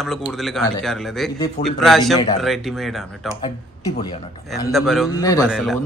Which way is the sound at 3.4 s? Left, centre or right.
Centre.